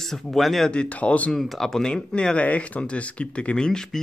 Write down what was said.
Es waren ja die 1000 Abonnenten erreicht und es gibt ein Gewinnspiel.